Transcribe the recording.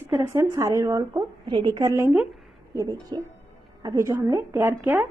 इस तरह से हम सारे रोल को रेडी कर लेंगे। ये देखिए अभी जो हमने तैयार किया है।